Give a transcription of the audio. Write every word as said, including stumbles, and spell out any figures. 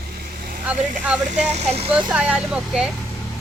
അവരുടെ അവിടുത്തെ ഹെൽപ്പേഴ്സ് ആയാലും ഒക്കെ.